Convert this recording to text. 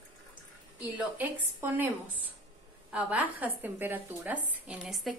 Y lo exponemos a bajas temperaturas, en este